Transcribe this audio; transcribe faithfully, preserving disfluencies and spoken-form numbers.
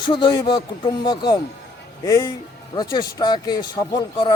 বসুধৈব কুটুম্বকম এই প্রচেষ্টাকে সফল করার।